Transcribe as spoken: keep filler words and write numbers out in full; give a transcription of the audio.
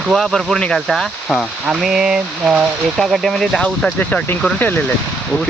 फुटवा भरपूर निघालता. हां. आम्ही अ, एका गड्ड्यामध्ये दहा ऊसाचे शॉर्टिंग करून ठेवलेले आहेत. ऊस.